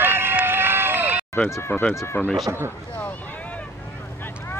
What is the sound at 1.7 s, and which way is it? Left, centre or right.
Speech, left.